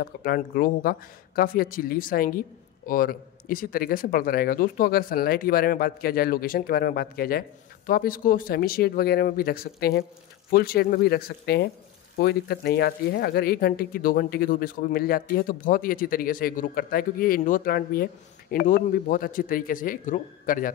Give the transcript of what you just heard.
आपका plant grow होगा, काफ़ी अच्छी लीव्स आएंगी और इसी तरीके से बढ़ता रहेगा। दोस्तों अगर सनलाइट के बारे में बात किया जाए, लोकेशन के बारे में बात किया जाए, तो आप इसको सेमी शेड वगैरह में भी रख सकते हैं, फुल शेड में भी रख सकते हैं, कोई दिक्कत नहीं आती है। अगर 1 घंटे की 2 घंटे की धूप इसको भी मिल जाती है तो बहुत ही अच्छी तरीके से ग्रो करता है, क्योंकि ये इंडोर प्लांट भी है, इंडोर में भी बहुत अच्छी तरीके से ग्रो कर जाता है।